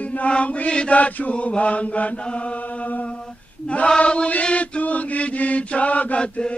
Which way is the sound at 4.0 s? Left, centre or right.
Left.